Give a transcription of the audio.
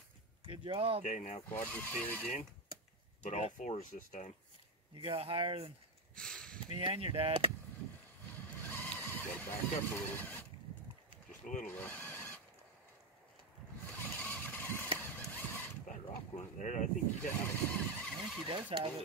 Good job. Okay, now Quadrasteer again, but all fours this time. You got higher than me and your dad. Gotta back up a little. Just a little though. If that rock weren't there, I think he'd have it. I think he does have it.